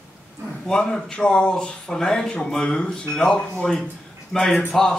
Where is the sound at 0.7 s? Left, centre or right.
Centre.